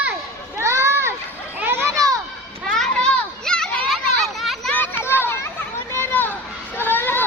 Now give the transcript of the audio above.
10, 11, 12, 13, 14, 15, 16।